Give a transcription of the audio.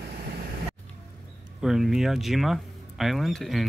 We're in Miyajima Island in